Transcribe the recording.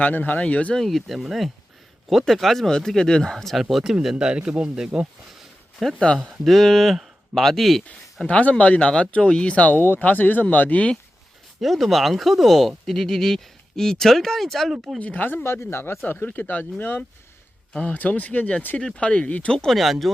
가는 하나의 여정이기 때문에 그때까지만 어떻게든 잘 버티면 된다, 이렇게 보면 되고. 됐다. 늘 마디 한 5마디 나갔죠. 2, 4, 5, 5, 6마디. 여기도 뭐 안 커도 띠리리리 이 절간이 짧을 뿐이지 5마디 나갔어. 그렇게 따지면 정식현지 한 7일 8일 이 조건이 안 좋은.